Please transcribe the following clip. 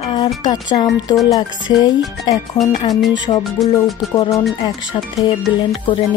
আর কাঁচা আম তো লাগছেই। এখন আমি সবগুলো উপকরণ একসাথে ব্লেন্ড করে।